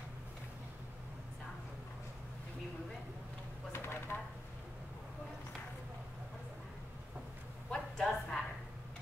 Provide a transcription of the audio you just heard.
It's not. Did we move it? Was it like that? Who knows? What does it matter? What does matter?